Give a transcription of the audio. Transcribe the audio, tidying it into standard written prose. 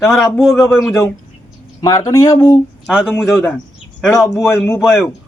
તમારે આબુ હોય કે ભાઈ હું જાઉં? માર તો નહીં આબુ. હા, તો હું જાઉં તાન. હેડો, આબુ હોય તો હું પાયો.